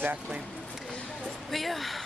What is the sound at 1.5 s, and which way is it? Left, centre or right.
Speech, centre.